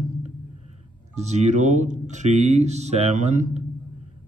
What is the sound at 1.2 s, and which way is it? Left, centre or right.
Speech, right.